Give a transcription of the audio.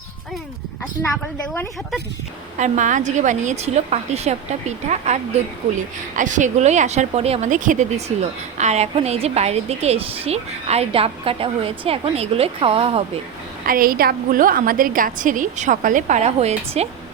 আচ্ছা, না করলে দেখবো নি সত্যি। আর মা আজকে বানিয়েছিল পাটিসাপটা পিঠা আর দুধ পুলি, আর সেগুলোই আসার পরে আমাদের খেতে দিছিল। আর এখন এই যে বাইরের দিকে এসছি, আর ডাব কাটা হয়েছে, এখন এগুলোই খাওয়া হবে। আর এই ডাবগুলো আমাদের গাছেরই, সকালে পাড়া হয়েছে।